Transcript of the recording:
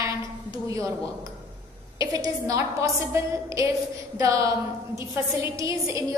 And do your work. If it is not possible, if the facilities in